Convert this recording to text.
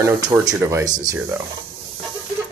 No torture devices here, though.